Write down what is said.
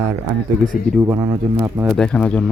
আর আমি তো গেছি ভিডিও বানানোর জন্য, আপনাদের দেখানোর জন্য।